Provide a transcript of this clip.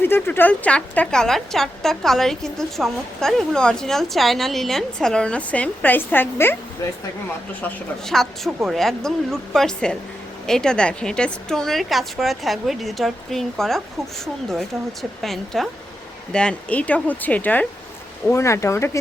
ভিতর টোটাল চারটা কালার, চারটা কালারই কিন্তু চমৎকার। এগুলো original China linen, salwar same price থাকবে। প্রাইস থাকবে মাত্র 700 টাকা। 700 করে, একদম লুট পার্সেল। এটা দেখেন, এটা স্টোনের কাজ করা থাকবে, ডিজিটাল প্রিন্ট করা, খুব সুন্দর। এটা হচ্ছে প্যান্টটা, দেন এইটা হচ্ছে এটার ওড়নাটা, ওটা।